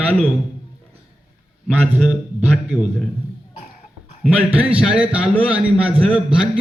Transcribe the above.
आलो, माझं भाग्य उजळलं. मलठण शाळेत आलो आणि माझं भाग्य.